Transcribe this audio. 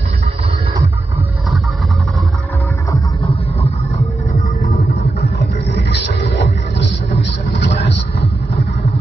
187 warrior of the 77 class.